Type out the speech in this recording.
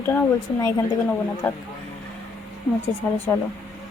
না, বলছে না এখান থেকে নেবো না, থাক। বলছে তাহলে চলো।